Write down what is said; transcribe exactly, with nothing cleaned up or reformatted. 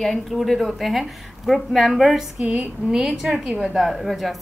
या इंक्लूडेड होते हैं ग्रुप मेंबर्स की नेचर की वजह।